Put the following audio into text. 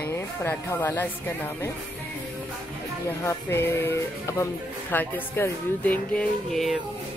पराठा वाला इसका नाम है। यहाँ पे अब हम खा के इसका रिव्यू देंगे। ये।